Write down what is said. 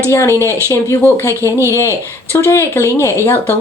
တိယအနေနဲ့ရှင်ပြုဖို့ခက်ခဲနေတဲ့ချို့တဲ့ကလေးငယ်အယောက်